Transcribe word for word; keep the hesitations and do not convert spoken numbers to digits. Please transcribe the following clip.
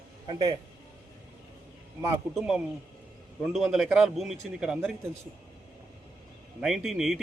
అంటే మా కుటుంబం రెండు వందల ఎకరాల భూమి ఇచ్చింది ఇక్కడ అందరికీ తెలుసు. Nineteen eighty.